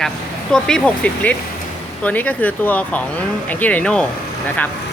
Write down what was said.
ครับตัวปี๊บ60 ลิตร ตัวนี้ก็คือตัวของ Angry Rhino นะครับ